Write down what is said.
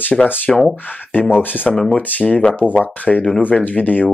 Motivation. Et moi aussi, ça me motive à pouvoir créer de nouvelles vidéos.